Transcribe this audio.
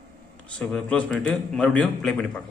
So இப்போ close பண்ணிவிட்டு மறுபடியும் ப்ளே பண்ணி பார்க்கலாம்.